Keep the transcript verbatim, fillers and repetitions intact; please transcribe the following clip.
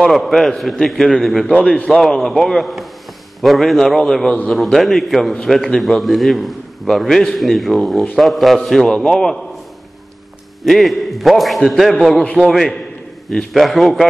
Хора пее Свети Кирил и Методий, слава на Бога, върви, народе възродени, към светли бъднини върви с книжовността, тази сила нова, и Бог ще те благослови. Изпяха го.